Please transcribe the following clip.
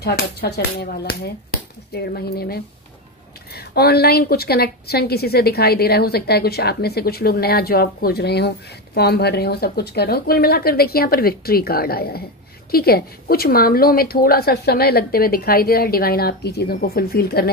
ठाक अच्छा चलने वाला है इस 1.5 महीने में। ऑनलाइन कुछ कनेक्शन किसी से दिखाई दे रहा है, हो सकता है कुछ आप में से कुछ लोग नया जॉब खोज रहे हो, फॉर्म भर रहे हो, सब कुछ कर रहे हो। कुल मिलाकर देखिए यहाँ पर विक्ट्री कार्ड आया है, ठीक है। कुछ मामलों में थोड़ा सा समय लगते हुए दिखाई दे रहा है, डिवाइन आपकी चीजों को फुलफिल करने।